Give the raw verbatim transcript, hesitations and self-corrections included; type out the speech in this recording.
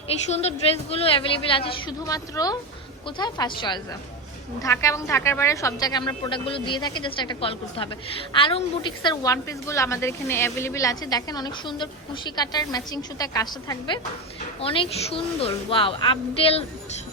এই সুন্দর ড্রেসগুলো অ্যাভেলেবেল আছে শুধুমাত্র কোথায়? ফার্স্ট চয়েসে। ঢাকা এবং ঢাকার বাইরে সব জায়গায় আমরা প্রোডাক্টগুলো দিয়ে থাকি, জাস্ট একটা কল করতে হবে। আরং বুটিক্সের ওয়ান পিসগুলো আমাদের এখানে অ্যাভেলেবেল আছে। দেখেন, অনেক সুন্দর কুশি কাটার ম্যাচিং সুতার কাজটা থাকবে, অনেক সুন্দর। ওয়াও, আপডেল।